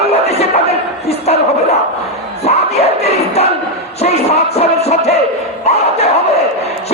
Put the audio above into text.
বাংলাদেশে তাদের স্থান হবে না। সাদিয়ানদের স্থান সেই সাদ সাহেবের সাথে বাড়াতে হবে।